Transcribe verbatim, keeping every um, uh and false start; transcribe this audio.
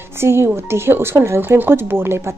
सी होती है उसको नांगफेंग कुछ बोल नहीं पाता।